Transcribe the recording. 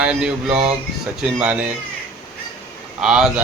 New blog Sachin Mane. आज.